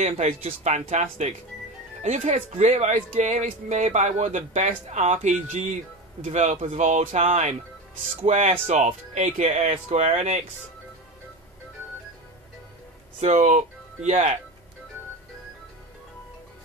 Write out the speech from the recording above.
Gameplay is just fantastic. And the thing that's great about this game, it's made by one of the best RPG developers of all time, Squaresoft, aka Square Enix. So, yeah.